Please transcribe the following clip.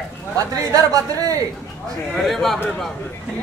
बद्री इधर बद्री। अरे बाप रे बाप रे।